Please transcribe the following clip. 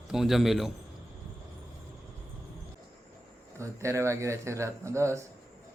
તો હું જમી લઉં. તો અત્યારે વાગી રહ્યા છે રાતના 10.